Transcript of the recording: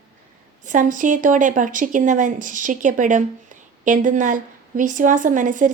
സംശയത്തോടെ ഭക്ഷിക്കുന്നവൻ ശിക്ഷിക്കപ്പെടും. എന്തെന്നാൽ വിശ്വാസമനുസരിച്ച്.